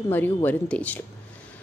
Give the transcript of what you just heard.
మరియు వరుణ్ తేజ్లు.